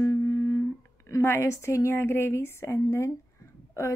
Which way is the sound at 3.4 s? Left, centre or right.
Left.